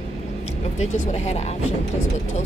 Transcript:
If they just would have had an option just with toast.